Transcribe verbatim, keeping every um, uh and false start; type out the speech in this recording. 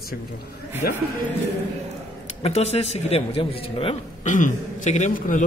Seguro. ¿Ya? Entonces seguiremos, ya hemos dicho, ¿no? Seguiremos con el